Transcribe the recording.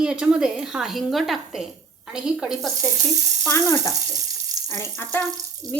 याच्यामध्ये हा हिंग टाकते आणि ही कढीपत्त्याची पानं टाकते. आणि आता मी